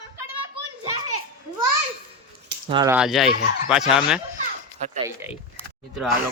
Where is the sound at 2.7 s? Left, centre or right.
Centre.